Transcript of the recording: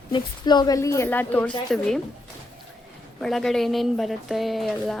Next ವ್ಲಾಗಲ್ಲಿ ಎಲ್ಲ ತೋರಿಸ್ತೀವಿ, ಒಳಗಡೆ ಏನೇನು ಬರುತ್ತೆ ಎಲ್ಲ.